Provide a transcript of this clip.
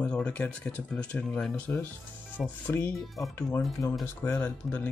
As AutoCAD, SketchUp, Illustrator, and Rhinoceros for free up to 1 kilometer square. I'll put the link.